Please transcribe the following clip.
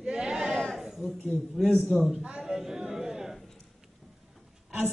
Yes. Okay, praise God. Hallelujah.